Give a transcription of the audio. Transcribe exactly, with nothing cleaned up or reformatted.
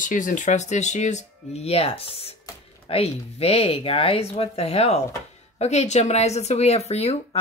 Issues and trust issues? Yes. Ay vey, guys. What the hell? Okay, Geminis, that's what we have for you.